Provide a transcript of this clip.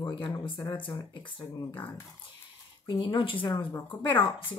Voi che hanno questa relazione extraconiugale. Quindi non ci sarà uno sblocco, però.